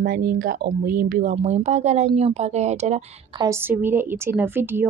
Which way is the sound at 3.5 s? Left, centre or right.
Centre.